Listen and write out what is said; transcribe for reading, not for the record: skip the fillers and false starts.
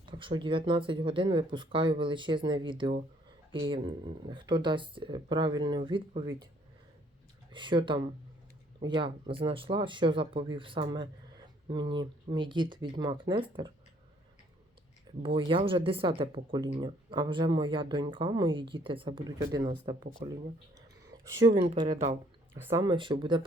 Так що в 19 годин випускаю величезне відео. І хто дасть правильну відповідь, що там я знайшла, що заповів саме мені мій дід відьмак Нестер. Бо я вже 10-те покоління, а вже моя донька, мої діти, це будуть 11-те покоління. Що він передав? Саме, що буде.